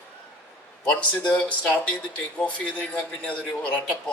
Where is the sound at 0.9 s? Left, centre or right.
Centre.